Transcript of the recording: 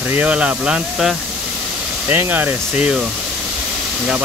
Río La Planta en Arecibo.